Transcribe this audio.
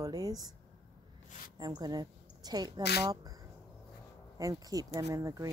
I'm going to take them up and keep them in the green.